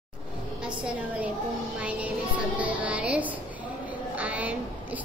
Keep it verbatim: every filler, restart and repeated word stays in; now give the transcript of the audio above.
Assalamu alaikum. My name is Abdul Waris. I am.